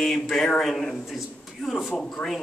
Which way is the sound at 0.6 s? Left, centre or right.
Centre.